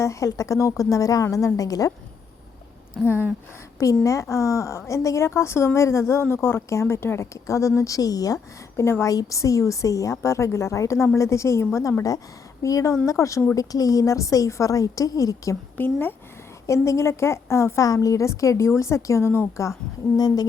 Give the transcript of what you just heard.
ഹെൽത്തൊക്കെ നോക്കുന്നവരാണെന്നുണ്ടെങ്കിൽ. പിന്നെ എന്തെങ്കിലുമൊക്കെ അസുഖം വരുന്നത് ഒന്ന് കുറയ്ക്കാൻ പറ്റും ഇടയ്ക്കൊക്കെ അതൊന്ന് ചെയ്യുക. പിന്നെ വൈപ്സ് യൂസ് ചെയ്യുക. അപ്പോൾ റെഗുലറായിട്ട് നമ്മളിത് ചെയ്യുമ്പോൾ നമ്മുടെ വീടൊന്ന് കുറച്ചും കൂടി ക്ലീനർ, സേഫറായിട്ട് ഇരിക്കും. പിന്നെ എന്തെങ്കിലുമൊക്കെ ഫാമിലിയുടെ സ്കെഡ്യൂൾസൊക്കെ ഒന്ന് നോക്കുക. ഇന്ന് എന്തെങ്കിലും.